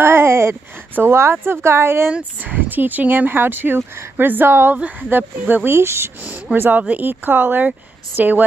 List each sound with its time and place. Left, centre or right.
0.0 s a sound: right
0.9 s speech: right
2.4 s speech: right